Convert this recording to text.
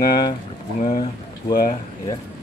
Berbunga, buah ya.